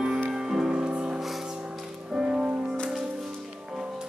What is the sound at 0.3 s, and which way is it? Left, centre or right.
Music, centre.